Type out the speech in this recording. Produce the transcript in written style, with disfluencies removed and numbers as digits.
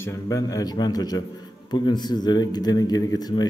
Ben Ercüment Hoca. Bugün sizlere gideni geri getirme